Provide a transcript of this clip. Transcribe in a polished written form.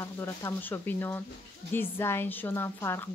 Дорад, тамошобинон, дизайншонам фарқ.